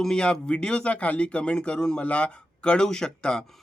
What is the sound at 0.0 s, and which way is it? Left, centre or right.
Speech, centre.